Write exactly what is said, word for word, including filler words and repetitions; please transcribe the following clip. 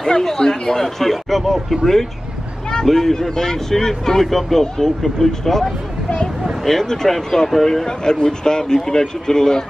Any Food and Wine kiosk. Come off the bridge. Please remain seated until we come to a full complete stop and the tram stop area, at which time you can exit to the left.